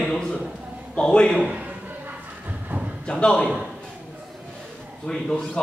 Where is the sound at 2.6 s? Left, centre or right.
Right.